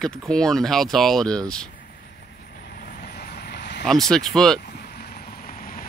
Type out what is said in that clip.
At the corn and how tall it is. I'm 6 foot.